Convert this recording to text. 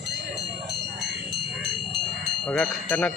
बघा, खतरनाक.